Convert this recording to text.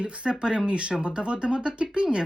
Все перемішуємо, доводимо до кипіння.